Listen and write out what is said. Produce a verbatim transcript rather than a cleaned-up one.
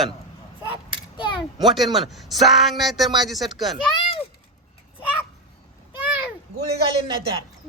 मोठ्यान म्हण, सांग नाही तर माझी सटकन. गोळी घालीन नाही तर.